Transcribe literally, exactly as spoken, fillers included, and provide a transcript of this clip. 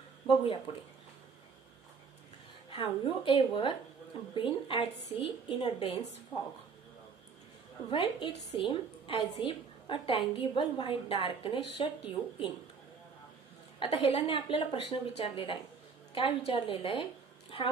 बघूया पुढे. Have you ever been at sea in a dense fog, when it seemed as if a tangible white darkness shut you in? आता हेलनने आपल्याला प्रश्न विचारलेला आहे. काय विचारलेलं आहे?